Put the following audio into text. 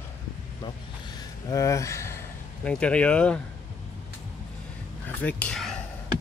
Non. L'intérieur avec.